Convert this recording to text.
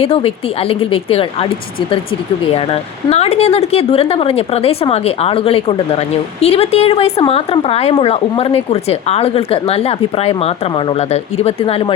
ഏതോ വ്യക്തി അല്ലെങ്കിൽ വ്യക്തികൾ അടിച്ചു ചിതറിച്ചിരിക്കുകയാണ്. നാടിനെ നടുക്കിയ ദുരന്തമറിഞ്ഞ് പ്രദേശമാകെ ആളുകളെ കൊണ്ട് നിറഞ്ഞു. 27 വയസ്സ് മാത്രം പ്രായമുള്ള ഉമ്മറിനെ കുറിച്ച് ആളുകൾക്ക് നല്ല അഭിപ്രായം മാത്രമാണുള്ളത്. 24